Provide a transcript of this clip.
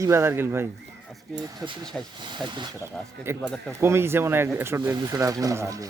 কি বাজার গেল ভাই? আজকে 3600-3700 টাকা। আজকে একটু বাজারটা কমে গেছে মনে হয়, 100-200 টাকা কমে গেছে।